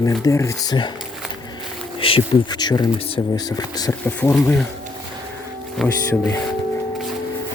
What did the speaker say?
Деревце. Щепив вчора місцевою сортоформою. Ось сюди.